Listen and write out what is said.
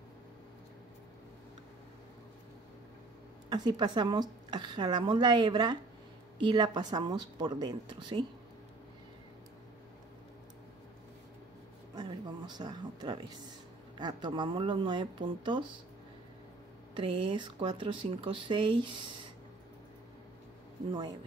Así pasamos, jalamos la hebra y la pasamos por dentro, ¿sí? A ver, vamos a otra vez. Tomamos los 9 puntos. 3, 4, 5, 6, 9.